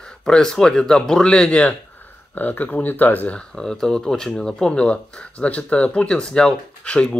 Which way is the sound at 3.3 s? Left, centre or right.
Centre.